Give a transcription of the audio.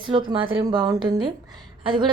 రైస్లోకి మాత్రమే బాగుంటుంది. అది కూడా.